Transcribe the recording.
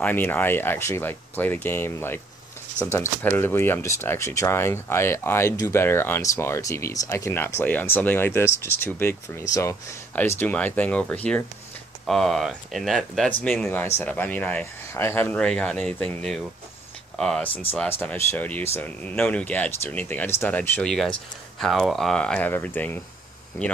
I mean, I actually like play the game like sometimes competitively. I'm just actually trying. I do better on smaller TVs. I cannot play on something like this, just too big for me. So I just do my thing over here. And that's mainly my setup. I mean, I haven't really gotten anything new since the last time I showed you, so no new gadgets or anything. I just thought I'd show you guys how I have everything,